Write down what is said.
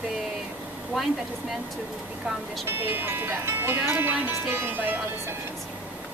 The wine that is meant to become the champagne after that. All the other wine is taken by other sections.